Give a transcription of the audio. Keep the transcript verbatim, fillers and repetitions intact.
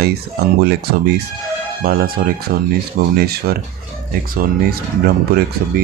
बाईस, अंगुल एक सौ बीस, बालासोर एक सौ उन्नीस, भुवनेश्वर एक सौ उन्नीस, ब्रह्मपुर एक सौ बीस।